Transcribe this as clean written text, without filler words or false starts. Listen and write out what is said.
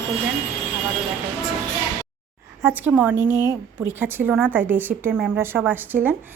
করবেন, আবারও দেখা হচ্ছে। আজকে মর্নিংয়ে পরীক্ষা ছিল না, তাই ডে শিফটের ম্যামরা সব আসছিলেন।